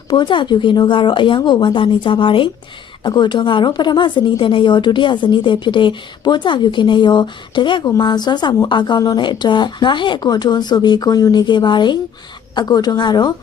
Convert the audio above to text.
ပိုးကြဖြူခင်တို့ကတော့အရန်ကိုဝမ်းသာနေကြပါတယ်။အကိုထွန်းကတော့ပထမဇနီးတဲ့နဲ့ရောဒုတိယဇနီးတဲ့ဖြစ်တဲ့ပိုးကြဖြူခင်နဲ့ရောတကယ့်ကိုမှစွမ်းဆောင်မှုအားကောင်းလွန်းတဲ့အတွက်ငါဟဲ့အကိုထွန်းဆိုပြီးဂုဏ်ယူနေခဲ့ပါတယ်။အကိုထွန်းကတော့